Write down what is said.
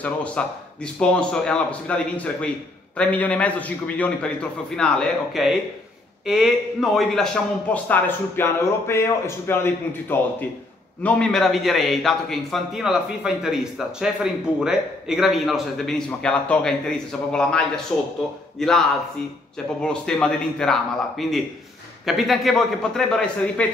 Rossa di sponsor e hanno la possibilità di vincere quei 3 milioni e mezzo, 5 milioni per il trofeo finale, ok? E noi vi lasciamo un po' stare sul piano europeo e sul piano dei punti tolti. Non mi meraviglierei, dato che Infantino alla FIFA interista, Ceferin pure e Gravina, lo sapete benissimo che ha la toga interista, c'è proprio la maglia sotto, gliela alzi, c'è proprio lo stemma dell'Inter Amala. Quindi capite anche voi che potrebbero essere, ripeto,